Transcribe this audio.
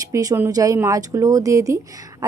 Piece অনুযায়ী মাছগুলোও দিয়ে দিই। আর